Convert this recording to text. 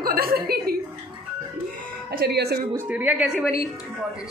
अच्छा रिया से भी पूछती हूँ, रिया कैसी बनी?